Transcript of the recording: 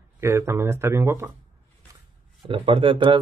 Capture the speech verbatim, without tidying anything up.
Que también está bien guapa. En la parte de atrás.